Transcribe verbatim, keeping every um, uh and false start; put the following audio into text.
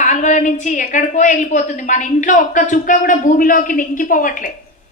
కాలువల నుంచి ఎక్కడికో వెళ్ళిపోతుంది. మన ఇంట్లో ఒక్క చుక్క కూడా భూమిలోకి ఇంకిపోవట్లే.